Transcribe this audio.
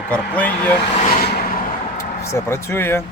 CarPlay є. Все працює.